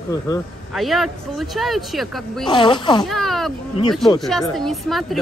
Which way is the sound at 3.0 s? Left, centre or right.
Centre.